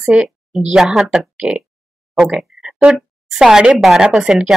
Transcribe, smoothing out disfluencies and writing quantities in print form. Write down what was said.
से यहाँ तक के, ओके, तो 12.5% के।